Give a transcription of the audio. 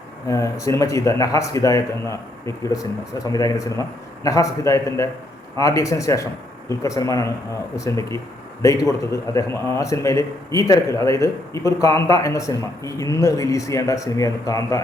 Cinema ചെയ്ത നഹാസ് ഹിദായത്ത് എന്ന വ്യക്തിയുടെ സിനിമ, സംവിധായകന്റെ സിനിമ നഹാസ് ഹിദായത്തിന്റെ RDXന് ശേഷം ദുൽഖർ സൽമാനാണ് ആ സിനിമയ്ക്ക് ഡേറ്റ് കൊടുത്തത്. അദ്ദേഹം ആ സിനിമയിൽ ഈ തിരക്കിൽ, അതായത് ഇപ്പോൾ ഒരു കാന്ത എന്ന സിനിമ, ഈ ഇന്ന് റിലീസ് ചെയ്യേണ്ട സിനിമയായിരുന്നു കാന്ത.